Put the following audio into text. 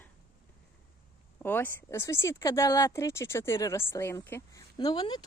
Ось, сусідка дала 3 чи 4 рослинки. Ну, вони